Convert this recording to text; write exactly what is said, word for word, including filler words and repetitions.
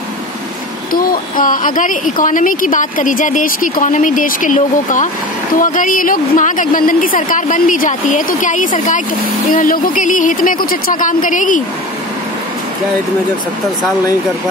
तो अगर इकोनॉमी की बात करी जाए, देश की इकोनॉमी, देश के लोगों का, तो अगर ये लोग महागठबंधन की सरकार बन भी जाती है तो क्या ये सरकार लोगों के लिए हित में कुछ अच्छा काम करेगी? क्या हित में, जब सत्तर साल नहीं कर पाए।